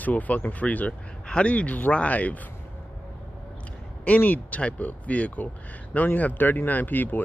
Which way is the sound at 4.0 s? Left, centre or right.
Left.